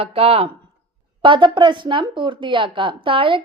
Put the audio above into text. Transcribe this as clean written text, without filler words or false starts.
പദപ്രശ്നം പൂർത്തിയാക്കാം. താഴെ.